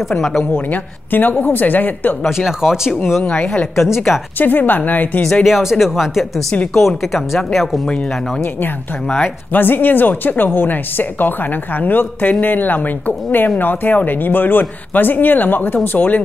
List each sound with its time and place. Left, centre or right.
0.2 s speech: centre
0.7 s speech: left
2.2 s speech: centre
3.3 s a woman's voice: left
3.9 s speech: centre
4.4 s speech: left
5.4 s speech: centre
9.2 s speech: left